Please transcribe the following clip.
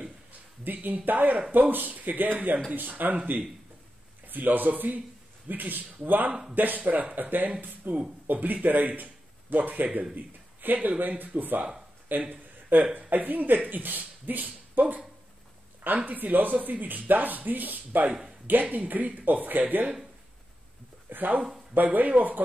The entire post-Hegelian, this anti-philosophy, which is one desperate attempt to obliterate what Hegel did. Hegel went too far. And I think that it's this post-anti-philosophy which does this by getting rid of Hegel, how? By way of